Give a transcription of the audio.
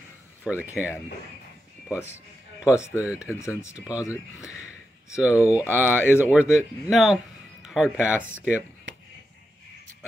For the can, plus the 10 cents deposit. So, is it worth it? No. Hard pass, skip.